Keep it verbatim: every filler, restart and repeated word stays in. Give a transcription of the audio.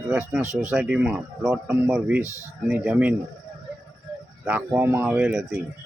કૃષ્ણ સોસાયટીમાં plot number વીસની જમીન રાખવામાં આવેલ હતી.